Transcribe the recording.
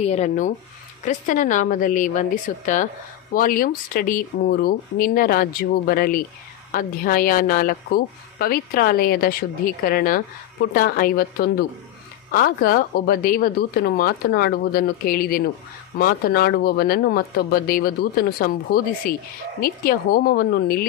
ಯನ್ನು ಕ್ರಿಸ್ತನ ನಾಮದಲ್ಲಿ ವಂದಿಸುತ್ತಾ ವಾಲ್ಯೂಮ್ ಸ್ಟಡಿ 3, ನಿನ್ನ ರಾಜ್ಯವು ಬರಲಿ, ಅಧ್ಯಾಯ 4, ಪವಿತ್ರಾಲಯದ ಶುದ್ಧೀಕರಣ, ಪುಟ 51. ಆಗ ಒಬ್ಬ ದೇವದೂತನು ಮಾತನಾಡುವುದನ್ನು ಕೇಳಿದೆನು. ಮಾತನಾಡುವವನನ್ನು ಮತ್ತೊಬ್ಬ ದೇವದೂತನು ಸಂಬೋಧಿಸಿ, ನಿತ್ಯ ಹೋಮವನ್ನು.